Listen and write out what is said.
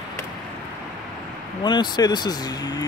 I want to say this is